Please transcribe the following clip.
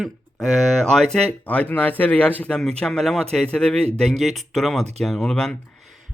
AYT, Aydın AYT gerçekten mükemmel ama TYT'de bir dengeyi tutturamadık yani. Onu ben